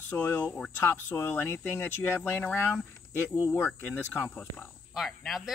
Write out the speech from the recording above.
Soil or topsoil, anything that you have laying around, it will work in this compost pile. All right, now